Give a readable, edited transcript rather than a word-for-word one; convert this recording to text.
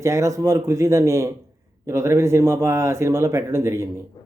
త్యాగరాజ వారి కృతి దాన్ని రుద్రవీణ సినిమాలో పెట్టడం జరిగింది.